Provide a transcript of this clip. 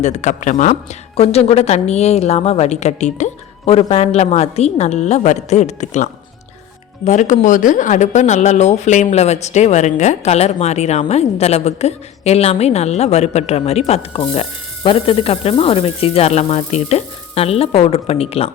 அதுக்கப்புறமா கொஞ்சம் கூட தண்ணியே இல்லாமல் வடிகட்டிட்டு ஒரு பேனில் மாற்றி நல்லா வறுத்து எடுத்துக்கலாம். வறுக்கும்போது அடுப்பை நல்லா லோ ஃப்ளேமில் வச்சுட்டே வருங்க. கலர் மாறிடாமல் இந்த அளவுக்கு எல்லாமே நல்லா வறுபட்டுற மாதிரி பார்த்துக்கோங்க. வறுத்ததுக்கு அப்புறமா ஒரு மிக்சி ஜாரில் மாற்றிக்கிட்டு நல்லா பவுடர் பண்ணிக்கலாம்.